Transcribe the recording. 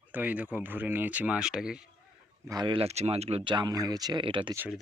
তো এই দেখো ভরে নিয়েছি মাছটাকে, ভালোই লাগছে, মাছগুলো জাম হয়ে গেছে, এটাতে ছেড়ে।